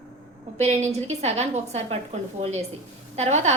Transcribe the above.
32 ఇంచులకి సగానికి ఒకసారి పట్టుకోండి ఫోల్డ్ చేసి. తర్వాత.